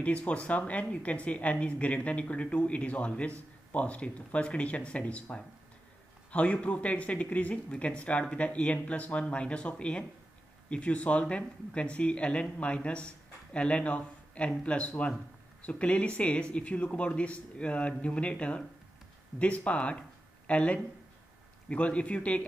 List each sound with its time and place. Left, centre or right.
0.0 s speech: left